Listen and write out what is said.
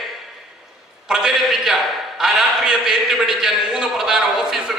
പ്രചരിപ്പിക്കാൻ, ആ രാഷ്ട്രീയത്തെ ഏറ്റുപിടിക്കാൻ മൂന്ന് പ്രധാന ഓഫീസുകൾ.